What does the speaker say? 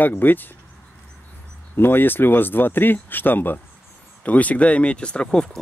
Как быть? Ну а если у вас 2-3 штамба, то вы всегда имеете страховку.